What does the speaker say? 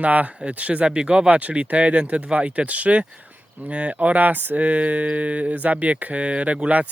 Trzyzabiegowa, czyli T1, T2 i T3 oraz zabieg regulacji.